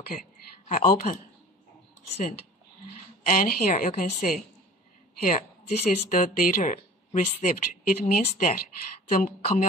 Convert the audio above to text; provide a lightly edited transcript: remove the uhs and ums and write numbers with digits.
Okay, I open, send, and here you can see, here this is the data received. It means that the